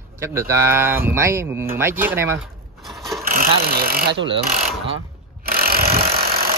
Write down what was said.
Chắc được mười mấy chiếc anh em ơi. Cũng khá là nhiều, cũng khá số lượng. Đó.